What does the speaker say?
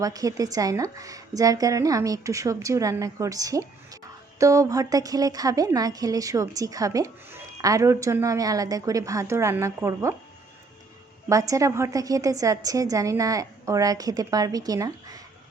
খেতে চায় না, যার কারণে আমি একটু সবজিও রান্না করছি। তো ভর্তা খেলে খাবে, না খেলে সবজি খাবে। আর ওর জন্য আমি আলাদা করে ভাতও রান্না করব। বাচ্চারা ভর্তা খেতে চাচ্ছে, জানি না ওরা খেতে পারবে কি না।